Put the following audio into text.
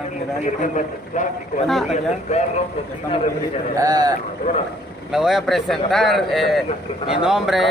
Mira, yo tengo canita ya estamos viejitos ya. Me voy a presentar, mi nombre.